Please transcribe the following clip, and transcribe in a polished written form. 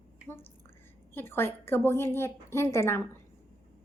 เห็ดข่อยเกือบบ่เห็นเห็ดเห็นแต่น้ำ